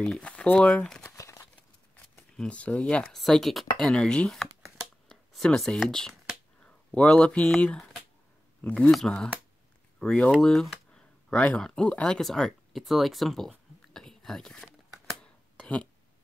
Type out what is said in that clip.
3, 4. And so yeah, Psychic Energy, Simisage, Whirlipede, Guzma, Riolu, Rhyhorn. Ooh, I like this art. It's like simple. Okay, I like it.